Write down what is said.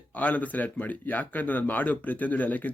All ಅಂತ select ಮಾಡಿ. ಯಾಕಂದ್ರೆ ನಾನು ಮಾಡೋ ಪ್ರತಿಯೊಂದು ಎಲ್ಲಕ್ಕಿಂತ.